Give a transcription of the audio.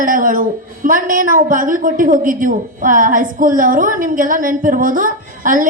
ಗಳು. ಮೊನ್ನೆ ನಾವು ಬಾಗಲಕೋಟೆಗೆ ಹೋಗಿದ್ದೀವಿ, ಹೈಸ್ಕೂಲ್ದವರು, ನಿಮಗೆಲ್ಲ ನೆನಪಿರ್ಬೋದು ಅಲ್ಲಿ.